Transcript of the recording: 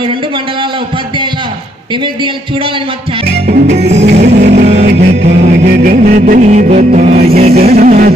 రెండు మండలాల ఉపాధ్యాయుల ఎమ్మెల్యేలు చూడాలని మాకు గణనాయకాయ గణదైవతాయ.